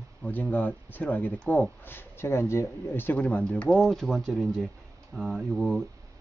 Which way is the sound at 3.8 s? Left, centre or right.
Centre.